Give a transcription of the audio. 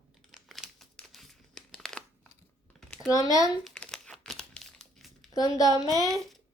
그런 다음에.